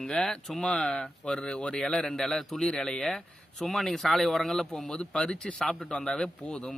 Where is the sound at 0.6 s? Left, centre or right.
Left; by 2.7 s centre.